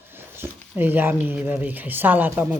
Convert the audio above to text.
এই যে আমি এইভাবেই খাই সালাদ আমার।